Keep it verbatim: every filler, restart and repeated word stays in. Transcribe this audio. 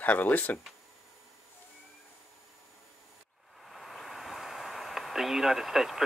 Have a listen. The United States.